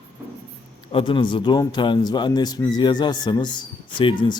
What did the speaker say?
Adınızı, doğum tarihinizi ve anne isminizi yazarsanız sevdiğiniz